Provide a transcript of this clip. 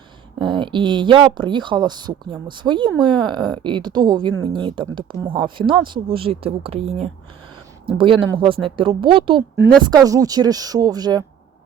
І я приїхала з сукнями своїми, і до того він мені там допомагав фінансово жити в Україні, бо я не могла знайти роботу. Не скажу, через що вже.